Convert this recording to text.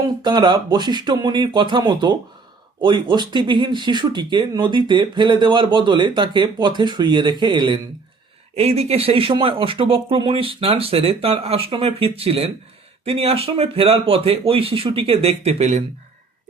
তাঁরা বশিষ্ঠ মুনির কথা মতো ওই অস্থিবিহীন শিশুটিকে নদীতে ফেলে দেওয়ার বদলে তাকে পথে শুইয়ে রেখে এলেন। এইদিকে সেই সময় অষ্টাবক্র মুনি স্নান সেরে তার আশ্রমে ফিরছিলেন। তিনি আশ্রমে ফেরার পথে ওই শিশুটিকে দেখতে পেলেন।